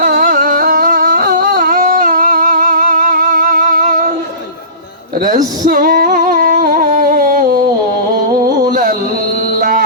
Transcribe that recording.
রাসূলুল্লাহ।